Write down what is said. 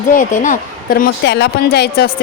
येते ना, तर मग त्याला पण जायचं असते.